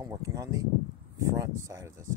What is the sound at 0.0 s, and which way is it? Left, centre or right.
Speech, centre.